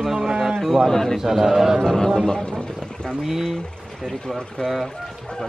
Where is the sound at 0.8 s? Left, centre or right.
Centre.